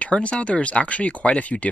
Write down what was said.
Turns out there's actually quite a few